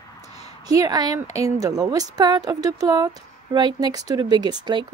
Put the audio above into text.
Here I am in the lowest part of the plot, right next to the biggest lake.